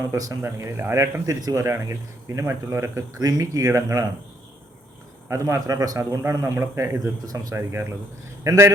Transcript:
പ്രശ്നം എന്താണെങ്കിൽ ലാലേട്ടൻ തിരിച്ചു വരികയാണെങ്കിൽ പിന്നെ മറ്റുള്ളവരൊക്കെ കൃമി കീടങ്ങളാണ്. അത് മാത്രമാണ് പ്രശ്നം. അതുകൊണ്ടാണ് നമ്മളൊക്കെ എതിർത്ത് സംസാരിക്കാറുള്ളത്. എന്തായാലും.